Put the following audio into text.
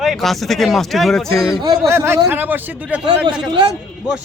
কাছে থেকে মাছটি ধরেছে। ভাই, খারাপ বসছি দুটো।